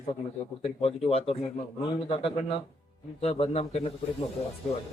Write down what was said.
मिळतो, कुठेतरी पॉझिटिव्ह वातावरण निर्माण म्हणून विरोधकाकडनं तुमचा बदनाम करण्याचा प्रयत्न होतो असं वाटतं.